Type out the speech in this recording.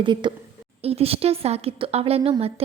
ಇದಿಷ್ಟೇ ಸಾಕಿತ್ತು ಅವಳನ್ನು ಮತ್ತೆ.